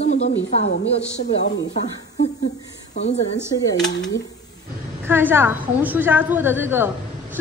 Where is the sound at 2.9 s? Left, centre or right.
Left.